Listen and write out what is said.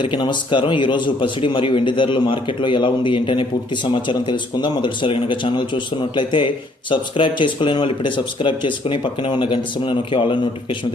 అందరికీ నమస్కారం. ఈరోజు పసిడి మరియు వెండి ధరలు మార్కెట్లో ఎలా ఉంది ఏంటనే పూర్తి సమాచారం తెలుసుకుందాం. మొదటిసారి కనుక ఛానల్ చూస్తున్నట్లయితే సబ్స్క్రైబ్ చేసుకోలేని వాళ్ళు ఇప్పుడే సబ్స్క్రైబ్ చేసుకుని పక్కనే ఉన్న గంట సమయంలో నొక్కి ఆల్ నోటిఫికేషన్.